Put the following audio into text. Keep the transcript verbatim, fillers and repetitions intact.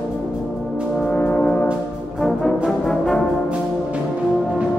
(no speech)